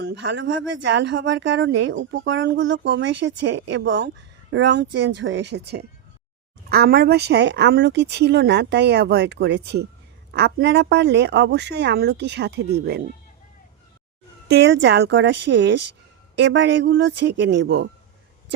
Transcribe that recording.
ভালোভাবে জাল হবার কারণে উপকরণগুলো কমে এসেছে এবং রং চেঞ্জ হয়ে এসেছে। আমার বাসায় আমলকি ছিল না, তাই অ্যাভয়েড করেছি। আপনারা পারলে অবশ্যই আমলকি সাথে দিবেন। তেল জাল করা শেষ, এবার এগুলো ছেঁকে নিব।